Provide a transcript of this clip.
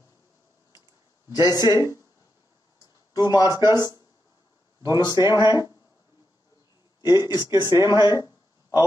जैसे to markers दोनों same है, ये इसके सेम है।